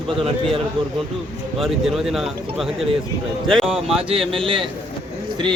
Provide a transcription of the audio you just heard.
నడిపించాలని కోరుకుంటూ వారి జన్మదిన శుభాకాంక్షలు తెలియజేసుకుంటున్నాను. జై మాజీ ఎమ్మెల్యే శ్రీ.